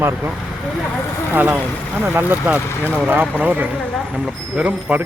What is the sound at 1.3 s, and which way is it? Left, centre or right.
Speech, right.